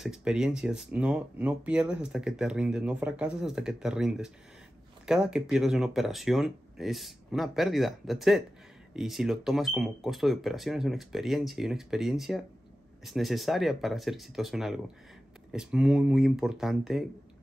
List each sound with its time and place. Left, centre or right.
0.0 s speech: centre